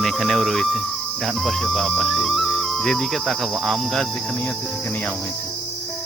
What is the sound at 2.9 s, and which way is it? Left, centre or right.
Cricket, centre.